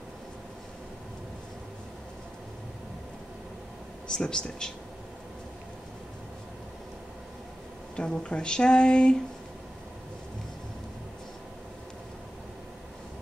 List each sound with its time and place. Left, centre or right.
4.1 s speech: centre
7.9 s speech: centre